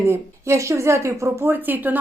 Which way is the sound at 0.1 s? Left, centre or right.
Right.